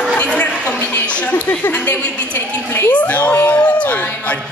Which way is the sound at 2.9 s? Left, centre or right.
Left.